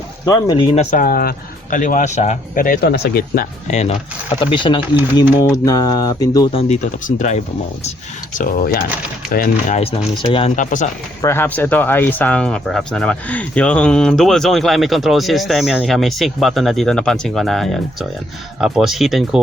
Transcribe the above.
Normally, nasa kaliwa siya, pero ito nasa gitna. Ayan, no? Katabi siya ng EV mode na pindutan dito, tapos yung drive modes. So, yan. So, yan, ayos lang ni Sir yan. Tapos, perhaps ito ay isang, perhaps na naman, yung dual zone climate control system. Yan, kaya may sync button na dito, napansin ko na. Yan. So, yan. Tapos, heat and cool.